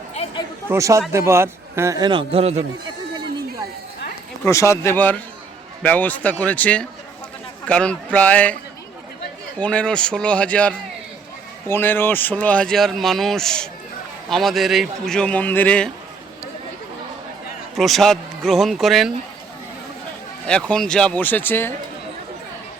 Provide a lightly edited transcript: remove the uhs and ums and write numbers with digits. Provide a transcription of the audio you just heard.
প্রসাদ দেবার, হ্যাঁ এ নাও, ধরো ধরো, প্রসাদ দেবার ব্যবস্থা করেছে। কারণ প্রায় 15-16 হাজার মানুষ আমাদের এই পুজো মন্দিরে প্রসাদ গ্রহণ করেন। এখন যা বসেছে।